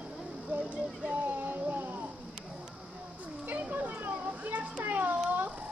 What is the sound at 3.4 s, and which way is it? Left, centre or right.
Children playing, right.